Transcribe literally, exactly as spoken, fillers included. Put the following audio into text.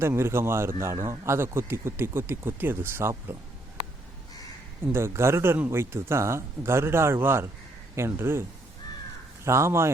மிருகமாக இருந்தாலும் அதை கொத்தி கொத்தி கொத்தி கொத்தி அது சாப்பிடும். இந்த கருடன் வைத்து தான் கருடாழ்வார் என்று ராமாயண.